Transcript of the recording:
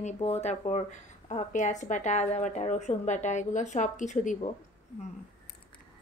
নিব, তারপর পেঁয়াজ বাটা, আদা বাটা, রসুন বাটা, এগুলো সব কিছু দিব।